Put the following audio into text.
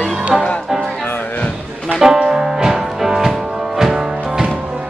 You forgot. Oh, yeah. Remember?